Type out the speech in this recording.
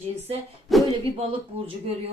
Cinse böyle bir balık burcu görüyorum.